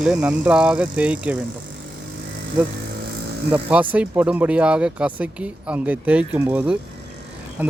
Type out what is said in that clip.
நன்றாக தேய்க்க வேண்டும். இந்த பசைப்படும்படியாக கசக்கி அங்கே தேய்க்கும்போது அந்த.